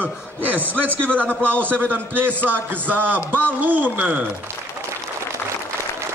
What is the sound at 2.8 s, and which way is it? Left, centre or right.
Speech, right.